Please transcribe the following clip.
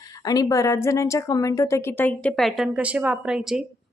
आणि बऱ्याच जणांच्या कमेंट होत्या की ताई, ते पॅटर्न कसे वापरायचे.